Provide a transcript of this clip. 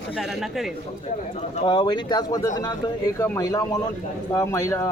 मतदारांना करेन. वहिनी, त्याच पद्धतीनं एक महिला म्हणून महिला.